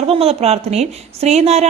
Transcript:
സർവമത പ്രാർത്ഥനയിൽ ശ്രീനാരായണ.